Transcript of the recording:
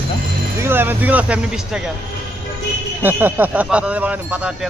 2 kilo, 2 kilo এমনি 20 টাকা। পাতা দিয়ে বানাই দিম, পাতা।